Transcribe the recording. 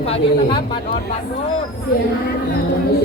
ฝั่งนี้นะครับบัตรอ่อนฝั่งนู้น เสีย